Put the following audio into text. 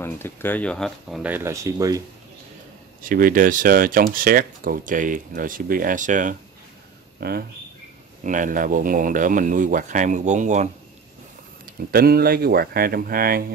Mình thiết kế vô hết. Còn đây là CB, CBDC chống sét, cầu chì, rồi CB AC. Đó. Này là bộ nguồn để mình nuôi quạt 24V. Mình tính lấy cái quạt 220.